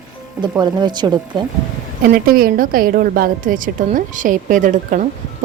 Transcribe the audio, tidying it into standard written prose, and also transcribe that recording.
ഇതുപോലെ ഒന്ന് വെച്ച് കൊടുക്കുക. എന്നിട്ട് വീണ്ടും കൈയുടെ ഉൾഭാഗത്ത് വെച്ചിട്ടൊന്ന് ഷേപ്പ് ചെയ്തെടുക്കണം.